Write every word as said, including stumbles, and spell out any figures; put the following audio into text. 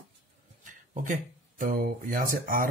Okay, तो यहां से आर।